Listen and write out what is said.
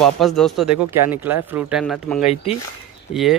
वापस दोस्तों देखो क्या निकला है, फ्रूट एंड नट मंगाई थी ये।